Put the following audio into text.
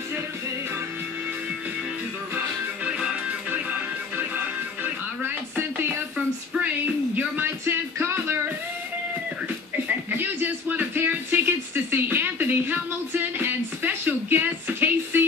All right, Cynthia from Spring, you're my 10th caller. You just won a pair of tickets to see Anthony Hamilton and special guest K-Ci.